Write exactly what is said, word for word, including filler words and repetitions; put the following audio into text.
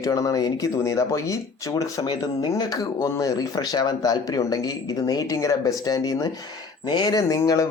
ആണെന്നാണ് എനിക്ക് തോന്നിയത്. അപ്പോൾ ഈ ചൂട് സമയത്ത് നിങ്ങൾക്ക് ഒന്ന് റീഫ്രഷ് ആവാൻ താല്പര്യമുണ്ടെങ്കിൽ ഇത് നെയ്യാറ്റിൻകര ബസ് സ്റ്റാൻഡിൽ നിന്ന് നേരെ നിങ്ങൾ.